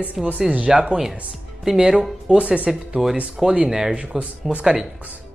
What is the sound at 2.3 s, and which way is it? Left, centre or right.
Speech, right.